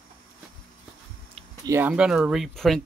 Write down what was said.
Yeah, I'm going to reprint